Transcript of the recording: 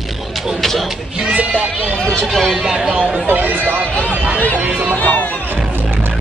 Jump. If you's a fat woman, put your clothes back on before you start putting potholes in my car.